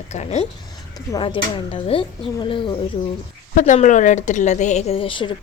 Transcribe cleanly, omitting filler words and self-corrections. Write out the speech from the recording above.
ആണ്. അപ്പം ആദ്യം വേണ്ടത് നമ്മളിവിടെ എടുത്തിട്ടുള്ളത് ഏകദേശം ഒരു